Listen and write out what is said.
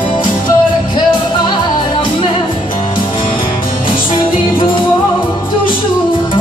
Le cœur à la main, je dis vous toujours.